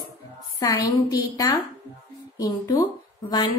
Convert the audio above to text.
Sin theta into 1.